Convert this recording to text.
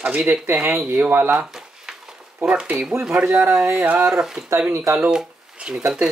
अभी देखते हैं ये वाला, पूरा टेबल भर जा रहा है यार, कितना भी निकालो निकलते।